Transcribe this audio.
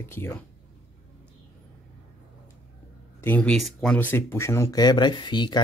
Aqui, ó. Tem vezes que quando você puxa não quebra, aí fica.